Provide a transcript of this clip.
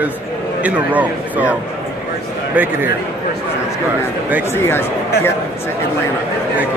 In a row. So make it here. Sounds good, man. Thank you. See you guys. Get to Atlanta. Thank you.